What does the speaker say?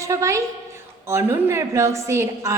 সবাই অনন্যার ব্লগসের।